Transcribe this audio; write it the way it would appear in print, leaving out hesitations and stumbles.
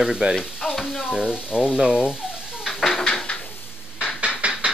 Everybody. Oh no. Oh no.